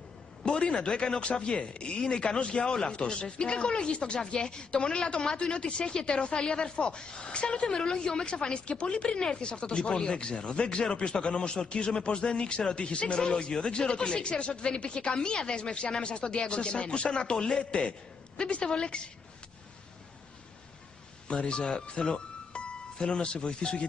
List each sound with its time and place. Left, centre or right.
0.5 s speech: left
21.5 s speech: left